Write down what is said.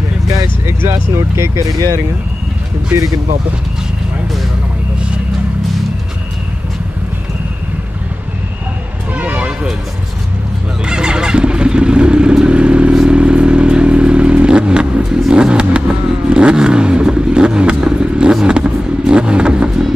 Guys, exhaust note கேட்க ரெடியாக இருங்க, எப்படி இருக்குன்னு பார்ப்போம். ரொம்ப நாய்ஸாக இல்லை.